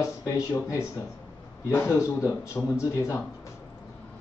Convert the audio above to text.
Special Text，比较特殊的纯文字贴上。